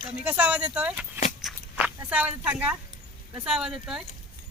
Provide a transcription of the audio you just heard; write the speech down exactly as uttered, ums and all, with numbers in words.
कमी. कसा आवाज येतोय? कसा आवाज येतोय सांगा, कसा आवाज येतोय?